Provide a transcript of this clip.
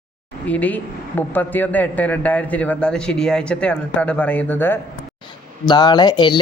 ഇനി 31/8/2024 ശനിയാഴ്ചത്തെ അലർട്ടാണ് പറയുന്നത്. നാളെ.